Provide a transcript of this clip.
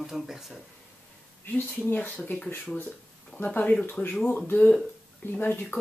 En tant que personne. Juste finir sur quelque chose. On a parlé l'autre jour de l'image du corps.